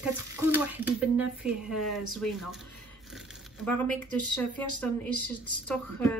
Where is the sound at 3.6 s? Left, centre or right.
Centre.